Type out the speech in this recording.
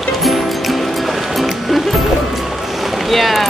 Yeah.